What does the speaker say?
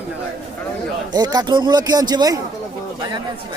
এই কাঁকরোলগুলো কি আনছে ভাই?